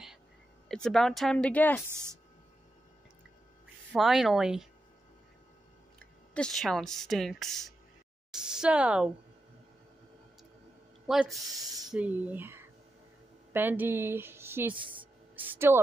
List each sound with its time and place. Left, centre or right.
0.7 s speech: centre
1.9 s a woman's voice: centre
3.9 s speech: centre
5.9 s speech: centre
11.1 s a woman's voice: centre